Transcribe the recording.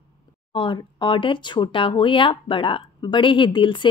और ऑर्डर छोटा हो या बड़ा, बड़े ही दिल से।